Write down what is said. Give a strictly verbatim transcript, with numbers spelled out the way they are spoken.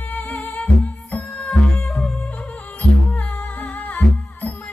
นิวาส